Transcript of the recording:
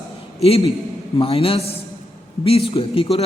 AB minus B square। কী করে?